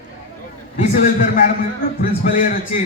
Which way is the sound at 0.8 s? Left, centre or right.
Left.